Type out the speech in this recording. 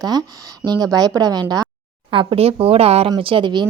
நீங்கள் பயப்பட வேண்டாம். அப்படியே போட ஆரம்பித்து அது வீண்.